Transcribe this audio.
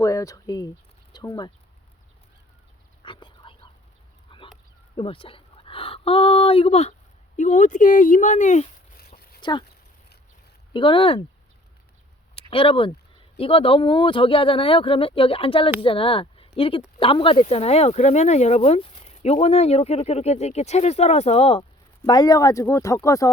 거예요, 저희. 정말. 안 되는 거야, 이거. 어머, 이거 막 잘라는 거야. 아, 이거 봐. 이거 어떻게 해, 이만해. 자, 이거는 여러분, 이거 너무 저기 하잖아요. 그러면 여기 안 잘라지잖아. 이렇게 나무가 됐잖아요. 그러면은 여러분, 요거는 이렇게 이렇게 이렇게 이렇게 채를 썰어서 말려가지고 덮어서.